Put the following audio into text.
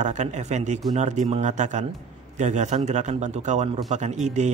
Tarakan Effendi Gunardi mengatakan, gagasan gerakan Bantu Kawan merupakan ide